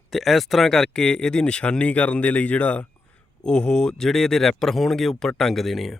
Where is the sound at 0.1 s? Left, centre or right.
Centre; by 2.8 s left.